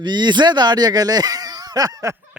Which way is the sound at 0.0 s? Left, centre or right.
Right.